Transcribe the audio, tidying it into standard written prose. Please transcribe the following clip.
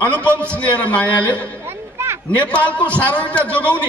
अनुपम स्नेह र मायाले नेपालको सार्वभौमिकता जोगाउने।